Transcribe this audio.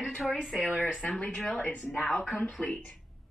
Mandatory sailor assembly drill is now complete.